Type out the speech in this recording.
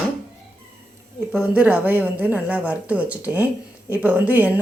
இப்போ வந்து ரவையை வந்து நல்லா வறுத்து வச்சுட்டேன். இப்போ வந்து எண்ணெய்.